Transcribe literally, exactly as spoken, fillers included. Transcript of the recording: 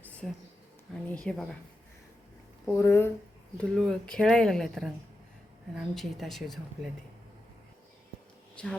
असं. आणि हे बघा, पोरं धुलू खेळायला लागलेत रंग आणि आमच्या इथं असे झोपले ते. चहा.